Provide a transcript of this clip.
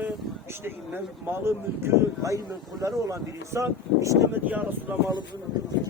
İşte malı, mülkü, gayrimenkulleri olan bir insan hiç demedi ya Resulallah malımızı mülkümüzü.